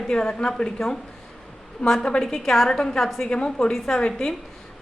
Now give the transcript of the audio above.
வெட்டி வதக்குனா பிடிக்கும். மற்றபடிக்கு கேரட்டும் கேப்சிகமும் பொடிசாக வெட்டி.